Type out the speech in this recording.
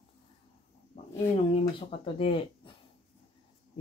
Bang·e nonge mesokatode.